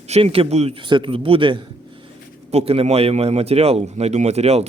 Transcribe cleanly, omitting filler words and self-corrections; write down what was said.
Шинки будуть, все тут буде. Поки немає в мене матеріалу, знайду матеріал.